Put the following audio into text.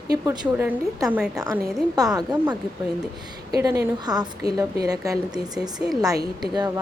ఇప్పుడు చూడండి, టమాటా అనేది బాగా మగ్గిపోయింది. ఇక్కడ నేను హాఫ్ కిలో బీరకాయలను తీసేసి లైట్గా.